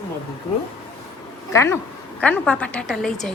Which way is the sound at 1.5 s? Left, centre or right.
Centre.